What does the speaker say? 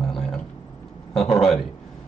Man I am. Alrighty.